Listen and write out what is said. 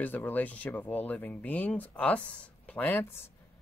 Is the relationship of all living beings, us, plants,